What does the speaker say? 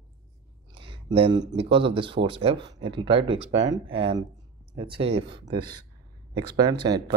Then because of this force F, it will try to expand, and let's say if this expands and it